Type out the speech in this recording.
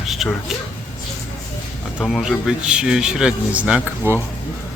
Szczurki. A to może być średni znak, bo